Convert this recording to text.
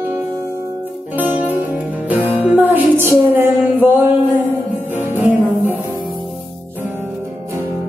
Marzycielem wolnym nie mam.